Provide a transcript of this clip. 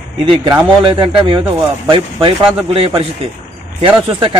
ఇది గ్రామంలో అయితే అంటే మేమైతే భయప్రాంతం గురయ్యే పరిస్థితి. తీరా చూస్తే.